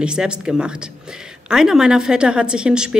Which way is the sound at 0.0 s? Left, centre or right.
Centre.